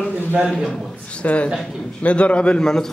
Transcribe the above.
Invalid input. أستاذ، نقدر قبل ما ندخل.